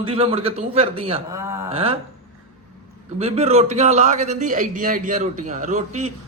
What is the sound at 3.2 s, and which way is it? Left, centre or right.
A man's voice, centre.